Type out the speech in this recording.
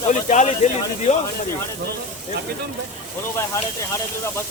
ઓલી 40 થેલી દીધી હો તમારી. બોલો ભાઈ, 37.5 રૂપિયા.